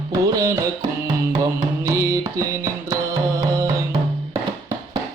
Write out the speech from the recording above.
பூரண கும்பம் ஏற்று நின்றாய்.